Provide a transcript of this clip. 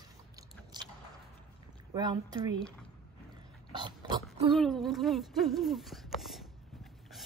Round 3.